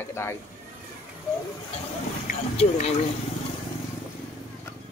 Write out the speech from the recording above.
ក្តៅជើងអញ។